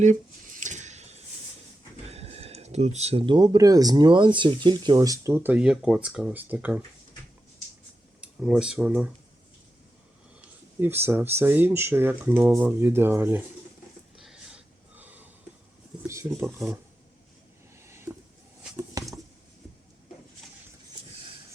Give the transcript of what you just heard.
Тут все добре. З нюансів тільки ось тут є коцка ось така. Ось вона. І все. Все інше як нове в ідеалі. Всім пока.